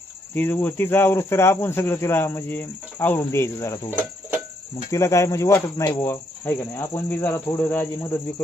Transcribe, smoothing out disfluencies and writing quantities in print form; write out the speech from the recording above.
तिचं आवरूस तर आपण सगळं तिला म्हणजे आवरून द्यायचं जरा थोडं. मग तिला काय म्हणजे वाटत नाही बुवा, आहे का नाही? आपण बी जरा थोडं दाजी मदत बी.